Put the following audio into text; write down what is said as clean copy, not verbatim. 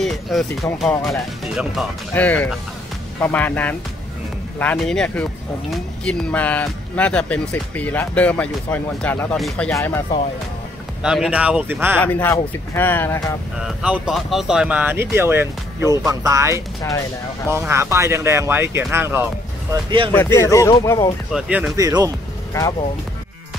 เออสีทองทองอะแหละ สีทองทอง เออ ประมาณนั้น ร้านนี้เนี่ยคือผมกินมาน่าจะเป็น 10 ปีแล้ว เดิมมาอยู่ซอยนวลจันทร์แล้วตอนนี้เขาย้ายมาซอย รามอินทรา65 รามอินทรา65 นะครับ เข้าซอยมานิดเดียวเอง อยู่ฝั่งซ้าย ใช่แล้วครับ มองหาป้ายแดงๆไว้เขียนห้างทอง เปิดเที่ยง เปิดเที่ยง 4 ทุ่มครับผม เปิดเที่ยงถึง4 ทุ่ม ครับผม